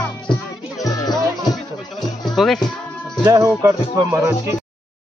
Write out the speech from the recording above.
Okay. जय हो कार्तिक स्वामी महाराज की।